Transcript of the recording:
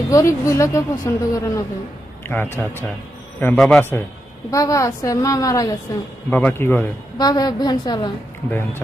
গরিব গুলোকে পছন্দ করে না ভাই। আচ্ছা আচ্ছা, কেন বাবা আছে? বাবা আছে, মা মারা গেছে। বাবা কি করে? বাবা ভ্যান চালায়। ভ্যান।